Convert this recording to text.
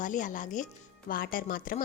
అలాగే వాటర్ మాత్రం.